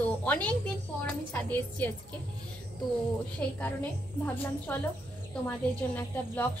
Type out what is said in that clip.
তো অনেক দিন পর আমি ছাদে এসেছি আজকে, তো সেই কারণে ভাবলাম চলো তোমাদের জন্য একটা ব্লগ।